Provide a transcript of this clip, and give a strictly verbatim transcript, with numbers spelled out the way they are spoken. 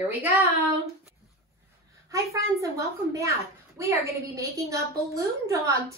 Here we go. Hi friends, and welcome back. We are gonna be making a balloon dog.